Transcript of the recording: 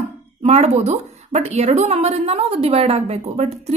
ಮಾಡ್ಬೋದು, ಬಟ್ ಎರಡೂ ನಂಬರಿಂದನೂ ಅದು ಡಿವೈಡ್ ಆಗಬೇಕು. ಬಟ್ 3.